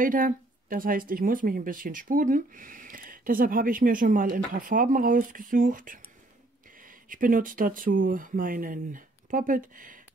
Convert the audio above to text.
Das heißt, ich muss mich ein bisschen sputen. Deshalb habe ich mir schon mal ein paar Farben rausgesucht. Ich benutze dazu meinen Poppet.